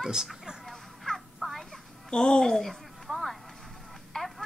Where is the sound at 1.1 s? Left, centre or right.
Centre.